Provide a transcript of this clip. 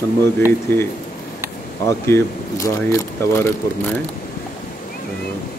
सोनमर्ग गए थे आकिब, जाहिद, तबारक और मैं।